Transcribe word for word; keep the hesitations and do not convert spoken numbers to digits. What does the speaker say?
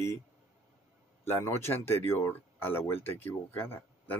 La noche anterior a la vuelta equivocada. La